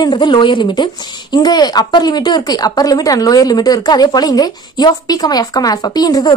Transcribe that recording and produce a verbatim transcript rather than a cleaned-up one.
Lower limit. இங்க அப்பர் லிமிட்டும் இருக்கு, upper limit and lower லிமிட்டும் இருக்கு. அதே போல இங்க U of p comma f comma alpha, பின்றது.